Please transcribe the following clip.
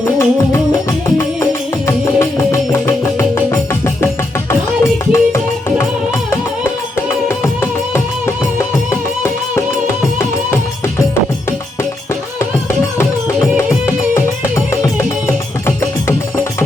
আর কি দেখা।